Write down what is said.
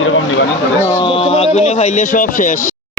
আগুনে ফাইলে সব শেষ।